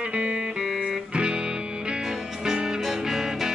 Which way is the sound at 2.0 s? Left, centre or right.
Centre.